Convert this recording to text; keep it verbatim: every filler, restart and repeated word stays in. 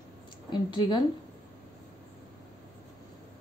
Integral.